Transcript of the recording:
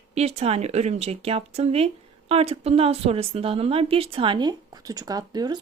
Bir tane örümcek yaptım ve artık bundan sonrasında hanımlar bir tane kutucuk atlıyoruz.